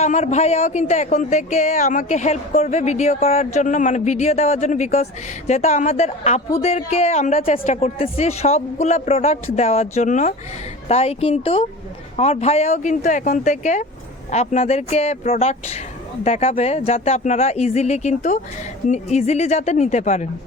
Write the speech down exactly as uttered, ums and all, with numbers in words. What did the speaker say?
আমার ভাইয়াও কিন্তু এখন থেকে আমাকে হেল্প করবে ভিডিও করার জন্য, মানে ভিডিও দেওয়ার জন্য, because যেহেতু আমাদের আপুদেরকে আমরা চেষ্টা করতেছি সবগুলা প্রোডাক্ট দেওয়ার জন্য, তাই কিন্তু আমার ভাইয়াও কিন্তু এখন থেকে আপনাদেরকে প্রোডাক্ট দেখাবে, যাতে আপনারা ইজিলি কিন্তু ইজিলি যাতে নিতে পারেন।